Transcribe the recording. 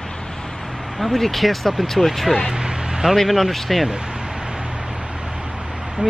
Why would he cast up into a tree? I don't even understand it.